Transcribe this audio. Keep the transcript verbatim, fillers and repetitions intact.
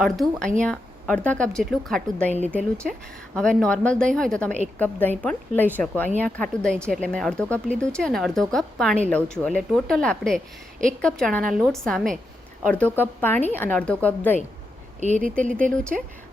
અડધું અહીંયા અડધા કપ જેટલું ખાટું દહીં લીધેલું છે. હવે નોર્મલ દહીં હોય તો તમે એક કપ દહીં પણ લઈ શકો. અહીંયા ખાટું દહીં છે એટલે મેં અડધો કપ લીધું છે અને અડધો કપ પાણી લઉં છું. એટલે ટોટલ આપણે એક કપ ચણાના લોટ સામે અડધો કપ પાણી અને અડધો કપ દહીં એ રીતે લીધેલું છે.